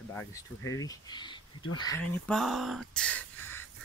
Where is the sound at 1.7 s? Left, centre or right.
Centre.